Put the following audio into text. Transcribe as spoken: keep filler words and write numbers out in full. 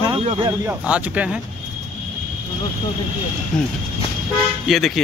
आ चुके हैं। ये देखिए।